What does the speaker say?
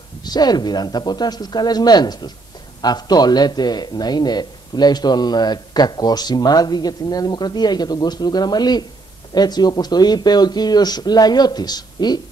Σέρβιραν τα ποτά στους καλεσμένους τους. Αυτό λέτε να είναι τουλάχιστον κακό σημάδι για τη Νέα Δημοκρατία, για τον Κώστα τον Καραμανλή, έτσι όπως το είπε ο κύριος Λαλιώτης, ή